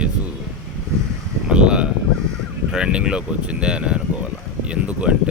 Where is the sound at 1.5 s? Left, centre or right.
Centre.